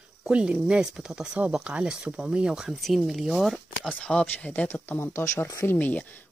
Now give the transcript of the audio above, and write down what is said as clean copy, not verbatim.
كل الناس بتتسابق على 750 مليار أصحاب شهادات 18%.